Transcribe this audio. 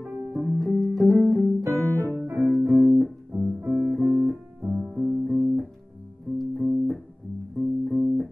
(no speech)